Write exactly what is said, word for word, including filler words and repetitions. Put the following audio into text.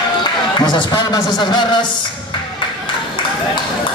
Esas palmas, esas barras.